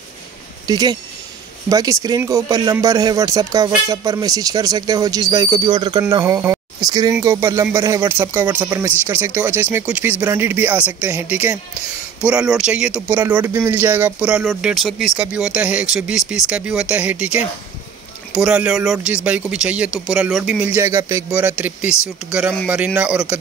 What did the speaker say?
ठीक है। बाकी स्क्रीन के ऊपर नंबर है व्हाट्सअप का, व्हाट्सअप पर मैसेज कर सकते हो जिस भाई को भी ऑर्डर करना हो। स्क्रीन के ऊपर नंबर है व्हाट्सअप का, व्हाट्सअप पर मैसेज कर सकते हो। अच्छा, इसमें कुछ पीस ब्रांडेड भी आ सकते हैं, ठीक है। पूरा लोड चाहिए तो पूरा लोड भी मिल जाएगा। पूरा लोड 150 पीस का भी होता है, 120 पीस का भी होता है, ठीक है। पूरा लोड जिस भाई को भी चाहिए तो पूरा लोड भी मिल जाएगा। पैक बोरा, 3 पीस सूट, गरम मरीना और।